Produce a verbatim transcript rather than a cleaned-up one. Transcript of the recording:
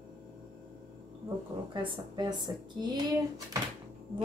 Vou colocar essa peça aqui.